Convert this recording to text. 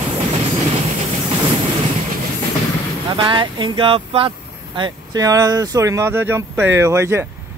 拜拜，莺歌发，哎，这样是树林发车将北回线。